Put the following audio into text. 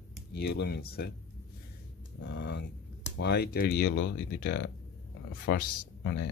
Yellow মিলছে। White আর yellow এই দুইটা ফার্স্ট মানে।